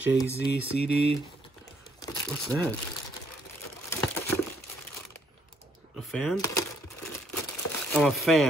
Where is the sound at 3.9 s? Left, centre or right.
Centre.